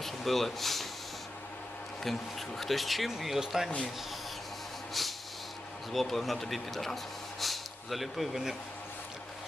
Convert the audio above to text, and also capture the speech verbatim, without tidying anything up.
Били ким хтось чим, і останній з воплем "на тобі, підарас" заліпив мене. Так.